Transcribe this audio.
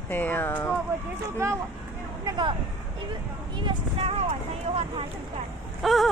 对呀。我结束之后，我那个1月13号晚上又换他去干。